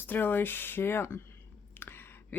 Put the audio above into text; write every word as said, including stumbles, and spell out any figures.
Обстріли ще.